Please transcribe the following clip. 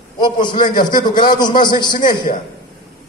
Όπως λένε και αυτοί, το κράτος μας έχει συνέχεια.